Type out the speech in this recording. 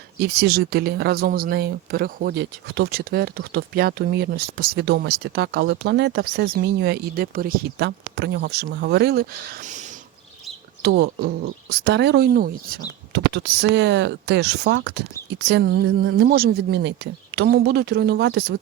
І всі жителі разом з нею переходять хто в четверту, хто в п'яту мірність по свідомості, так, але планета все змінює і йде перехід, так? Про нього вже ми говорили. То старе руйнується. Тобто це теж факт, і це не можемо відмінити. Тому будуть руйнуватись. Ви